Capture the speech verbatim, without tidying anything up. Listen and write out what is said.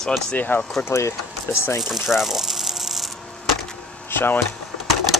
So let's see how quickly this thing can travel, shall we?